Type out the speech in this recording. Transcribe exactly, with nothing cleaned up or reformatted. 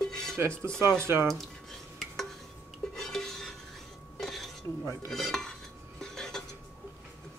That's the sauce, y'all. Wipe that up.